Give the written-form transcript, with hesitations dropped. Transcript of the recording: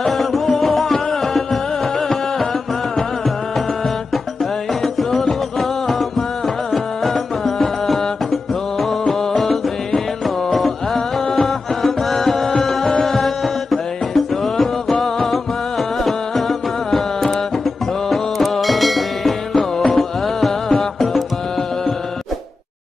(no speech)